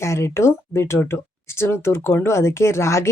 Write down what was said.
Carrot, beetroot ಇಷ್ಟನ್ನು ತುರ್ಕೊಂಡು ಅದಕ್ಕೆ ರಾಗಿ.